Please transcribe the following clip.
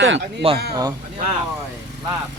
ต้มบ่อ๋อ อันนี้อร่อย ลาบ